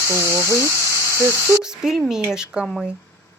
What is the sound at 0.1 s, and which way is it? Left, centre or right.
Speech, right.